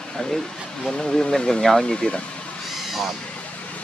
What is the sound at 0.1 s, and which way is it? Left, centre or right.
Speech, centre.